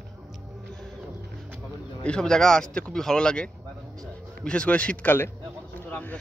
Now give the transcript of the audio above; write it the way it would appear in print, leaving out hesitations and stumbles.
এইসব জায়গা আসতে খুবই ভালো লাগে, বিশেষ করে শীতকালে।